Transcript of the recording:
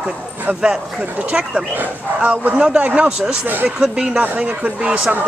A vet could detect them. With no diagnosis, it could be nothing, it could be something.